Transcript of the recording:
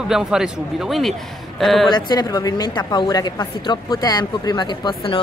Dobbiamo fare subito, quindi la popolazione probabilmente ha paura che passi troppo tempo prima che possano